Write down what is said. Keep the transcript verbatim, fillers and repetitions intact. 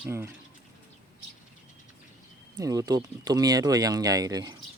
อืม นี่ดูตัวตัวเมียด้วยยังใหญ่เลย